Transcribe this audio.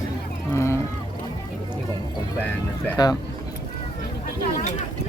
อืม นี่ของแฟนแฟน ครับ